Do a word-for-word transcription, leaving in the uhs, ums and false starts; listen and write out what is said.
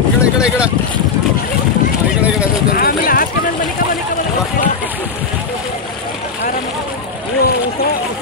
ಈ ಕಡೆ ಈ ಕಡೆ ಈ ಕಡೆ ಈ ಕಡೆ ಈ ಕಡೆ. ಆಮೇಲೆ.